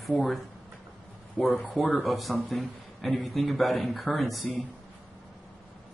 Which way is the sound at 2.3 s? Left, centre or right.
Left.